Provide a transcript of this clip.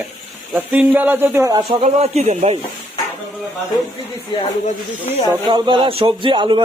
তিন বেলা যদি হয়, আর সকালবেলা কি দেন ভাই? সবজি দিছি, আলু ভাজি দিছি। সকালবেলা সবজি, আলু।